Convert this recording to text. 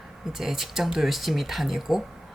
이제 직장도 열심히 다니고.